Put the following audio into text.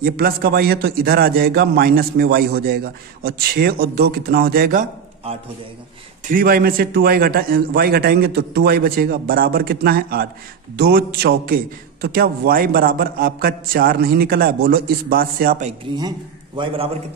ये प्लस का y है तो इधर आ जाएगा माइनस में y हो जाएगा, और 6 और 2 कितना हो जाएगा, 8 हो जाएगा। 3y में से 2y घटाएंगे तो 2y बचेगा, बराबर कितना है 8, 2 चौके, तो क्या y बराबर आपका 4 नहीं निकला है? बोलो इस बात से आप एग्री हैं? Y बराबर कितना?